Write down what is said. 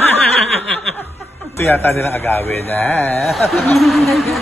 Ito yata nilang agawin, ah.